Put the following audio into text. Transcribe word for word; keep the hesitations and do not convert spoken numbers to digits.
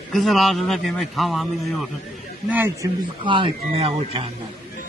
Qızılağacıda demək tamamilə yoxdur. Nə üçün biz qayıtmayaq o kəndə?